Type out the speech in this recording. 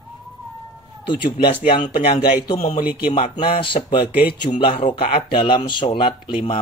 17 tiang penyangga itu memiliki makna sebagai jumlah rokaat dalam sholat 5